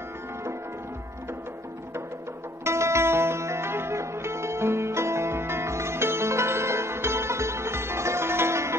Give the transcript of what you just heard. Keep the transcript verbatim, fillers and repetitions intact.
(no speech)